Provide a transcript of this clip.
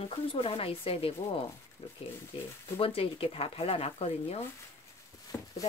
큰 솔 하나 있어야 되고, 이렇게 이제 두 번째 이렇게 다 발라놨거든요. 그